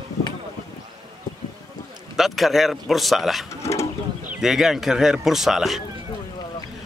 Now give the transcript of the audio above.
Dadka reer Bursaalax, deegaanka reer Bursaalax.